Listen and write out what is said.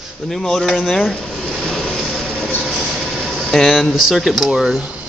The new motor in there, and the circuit board.